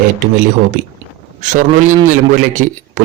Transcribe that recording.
ഏറ്റവും വലിയ ഹോബി. ഷൊർണൂരിൽ നിന്ന് നിലമ്പൂരിലേക്ക്.